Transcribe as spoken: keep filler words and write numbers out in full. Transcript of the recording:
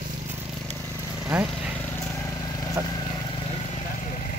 Đấy.